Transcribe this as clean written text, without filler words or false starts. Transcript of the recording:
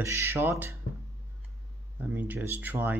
Shot. Let me just try